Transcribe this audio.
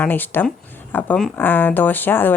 ഇഷ്ടം. അപ്പം ദോശ അതുപോലെ.